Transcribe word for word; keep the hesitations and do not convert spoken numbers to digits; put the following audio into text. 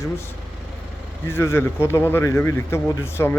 Gizli özellik kodlamaları ile birlikte modül.